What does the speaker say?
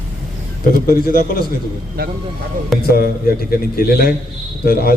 त्याचा परिचय दाखवलाच नाही तुम्ही. त्यांचा या ठिकाणी केलेला आहे. तर आज.